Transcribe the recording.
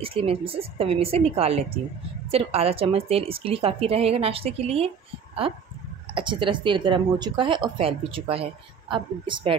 इसलिए मैं इसमें से तवे में से निकाल लेती हूँ। सिर्फ आधा चम्मच तेल इसके लिए काफ़ी रहेगा नाश्ते के लिए। अब अच्छी तरह से तेल गर्म हो चुका है और फैल भी चुका है। अब इस बैटर।